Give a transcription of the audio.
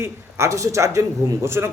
1804 জন ঘুম ঘোষণা।